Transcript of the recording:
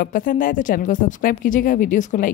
पसंद आए तो चैनल को सब्सक्राइब कीजिएगा, वीडियोस को लाइक।